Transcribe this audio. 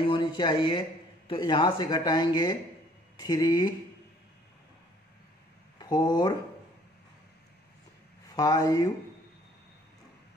होनी चाहिए। तो यहाँ से घटाएंगे 3 4 5।